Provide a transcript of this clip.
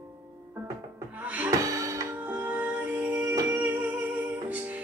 My heart is.